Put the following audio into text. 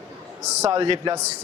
Sadece plastik.